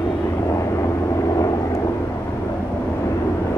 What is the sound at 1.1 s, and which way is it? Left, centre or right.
Vehicle, left.